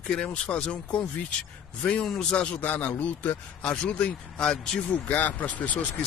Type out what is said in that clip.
Queremos fazer um convite. Venham nos ajudar na luta, ajudem a divulgar para as pessoas que